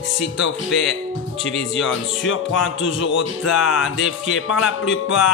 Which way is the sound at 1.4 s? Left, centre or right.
Left.